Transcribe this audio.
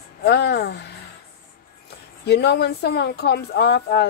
You know when someone comes off